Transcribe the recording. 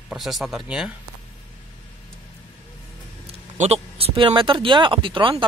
Proses starternya. Untuk speedometer dia Optitron,